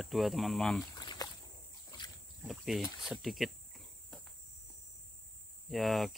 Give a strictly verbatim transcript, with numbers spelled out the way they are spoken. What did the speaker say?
Dua teman-teman, lebih sedikit ya.